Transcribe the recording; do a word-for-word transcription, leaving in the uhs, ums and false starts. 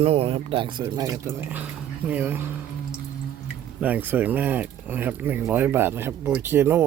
โน่นะครับด่างสวยมากครับตัวนี้ นี่นะ ด่างสวยมากนะครับหนึ่งร้อยบาทนะครับโบเคโน